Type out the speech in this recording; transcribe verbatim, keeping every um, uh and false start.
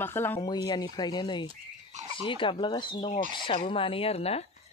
माखौ लां मैयानिफ्रायनो नै जि गाबलागासिनो दङ, फिसाबो मानै आरोना।